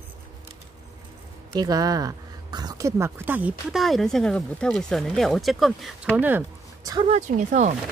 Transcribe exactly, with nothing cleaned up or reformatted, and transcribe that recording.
얘가 그렇게 막 그닥 이쁘다 이런 생각을 못하고 있었는데, 어쨌건 저는 철화 중에서.